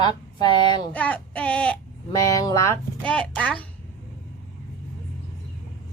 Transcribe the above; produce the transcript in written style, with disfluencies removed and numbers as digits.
ฟักแฟง แมงลัก แตะ